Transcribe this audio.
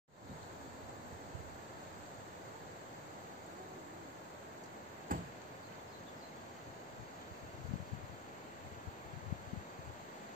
(no speech)